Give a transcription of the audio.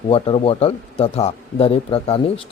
Water bottle તથા દરેક પ્રકારની.